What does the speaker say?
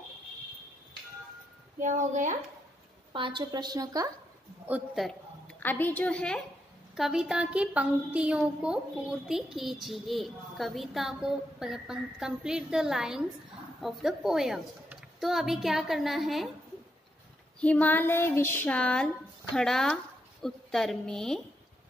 यह हो गया पांचों प्रश्नों का उत्तर। अभी जो है कविता की पंक्तियों को पूर्ति कीजिए। कविता को complete the lines of the poem. तो अभी क्या करना है, हिमालय विशाल खड़ा उत्तर में।